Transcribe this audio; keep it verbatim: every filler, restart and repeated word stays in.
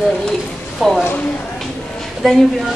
Four. Then you'll be.